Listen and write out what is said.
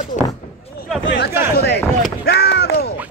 Bravo!